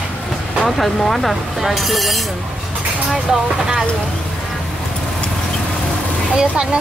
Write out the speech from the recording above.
អូត្រូវមាត់ក្តៅខ្លួន ហើយដងក្តៅហើយសាច់។